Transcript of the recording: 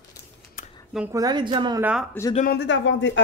Donc on a les diamants là. J'ai demandé d'avoir des